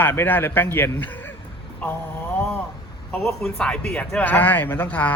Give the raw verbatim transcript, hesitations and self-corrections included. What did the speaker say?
ขาดไม่ได้เลยแป้งเย็น อ๋อ เพราะว่าคุณสายเบียดใช่ไหม ใช่ มันต้องทา